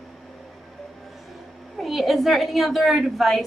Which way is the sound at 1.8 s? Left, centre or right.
Centre.